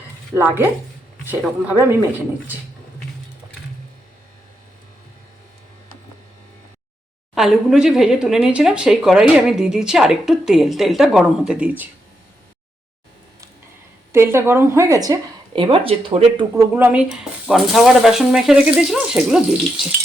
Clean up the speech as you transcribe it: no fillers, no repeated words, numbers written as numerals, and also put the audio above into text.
লাগে সেরকমভাবে আমি মেখে নিচ্ছি। আলুগুলো যে ভেজে তুলে নিয়েছিলাম সেই কড়াই আমি দিয়ে দিয়েছি আরেকটু তেল। তেলটা গরম হতে দিয়েছি। তেলটা গরম হয়ে গেছে। এবার যে থোড়ের টুকরোগুলো আমি কর্নফ্লাওয়ার বেসন মেখে রেখে দিয়েছিলাম সেগুলো দিয়ে দিচ্ছি।